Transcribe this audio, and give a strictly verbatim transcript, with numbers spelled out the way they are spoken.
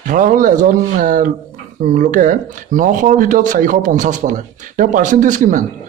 ধৰা হ'ল এজন লোকে নশৰ ভিতৰত চাৰিশ পঞ্চাছ পালে, তেওঁৰ পাৰ্চেণ্টেজ কিমান?